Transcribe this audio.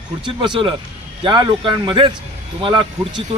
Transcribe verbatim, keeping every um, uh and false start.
खुर्चीत बसवलं त्या लोकांमध्येच तुम्हाला खुर्चीतून.